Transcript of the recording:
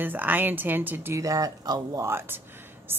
I intend to do that a lot.